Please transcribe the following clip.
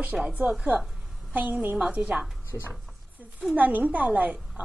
室来做客，欢迎您，毛局长。谢谢。此次呢，您带来。